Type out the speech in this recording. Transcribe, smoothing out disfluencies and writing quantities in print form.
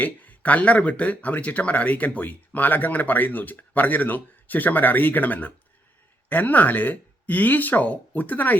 കല്ലറ വിട്ട് അവന് ശിഷ്യന്മാരെ അറിയിക്കാൻ പോയി. മാലാഖ അങ്ങനെ പറഞ്ഞിരുന്നു ശിഷ്യന്മാരെ അറിയിക്കണമെന്ന്. എന്നാൽ ഈശോ, ഉത്ഥിതനായ